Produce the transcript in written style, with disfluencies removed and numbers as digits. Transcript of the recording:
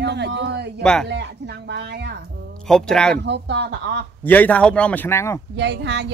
បាទ លាក់ឆ្នាំងបាយ ហូបច្រើន ហូបតអស់ យាយថាហូបម្ដងមួយឆ្នាំង យាយថា។